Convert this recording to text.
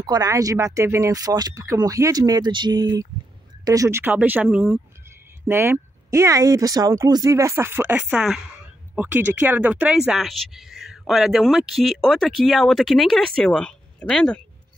Coragem de bater veneno forte, porque eu morria de medo de prejudicar o Benjamin, né? E aí, pessoal, inclusive essa orquídea aqui, ela deu três hastes. Olha, deu uma aqui, outra aqui e a outra aqui nem cresceu, ó. Tá vendo?